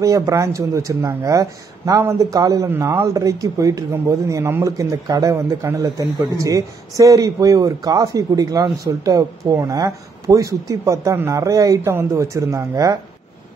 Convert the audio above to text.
நிறைய பிரான்ச் வந்து வச்சுருந்தாங்க. நான் வந்து காலையில் 4:30க்கு போயிட்டு இருக்கும்போது நம்மளுக்கு இந்த கடை வந்து கண்ணில் தென்பட்டுச்சு. சரி போய் ஒரு காஃபி குடிக்கலாம்னு சொல்லிட்டு போனேன். போய் சுற்றி பார்த்தா நிறைய ஐட்டம் வந்து வச்சுருந்தாங்க.